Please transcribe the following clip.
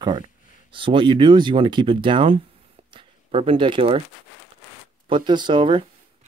Card. So what you do is you want to keep it down, perpendicular, put this over.